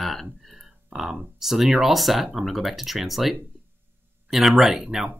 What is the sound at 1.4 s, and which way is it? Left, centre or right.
Speech, centre.